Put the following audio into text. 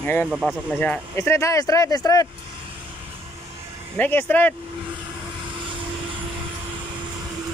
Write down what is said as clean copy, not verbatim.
Ngayon, papasok na siya. Straight ha, straight, straight. Make it straight.